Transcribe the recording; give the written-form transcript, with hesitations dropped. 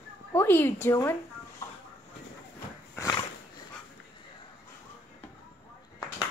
What are you doing?